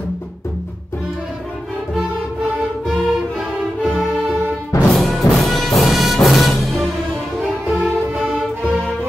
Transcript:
(no speech)